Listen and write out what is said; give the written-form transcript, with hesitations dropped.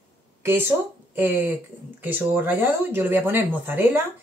Queso rallado, yo le voy a poner mozzarella.